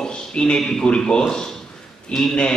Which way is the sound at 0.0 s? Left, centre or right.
Centre.